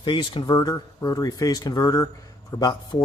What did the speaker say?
Phase converter, rotary phase converter, for about